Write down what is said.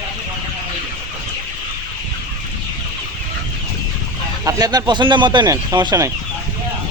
আপনি আপনার পছন্দের মতো নেন, সমস্যা নাই।